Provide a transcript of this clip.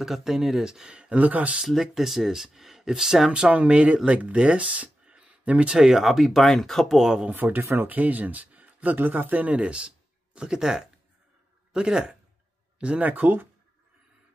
Look how thin it is. And look how slick this is. If Samsung made it like this, let me tell you, I'll be buying a couple of them for different occasions. Look how thin it is. Look at that. Look at that. Isn't that cool?